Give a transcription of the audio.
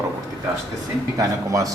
পরবর্তীতে আসতেছি। গাইনোকোমাস্টিয়া।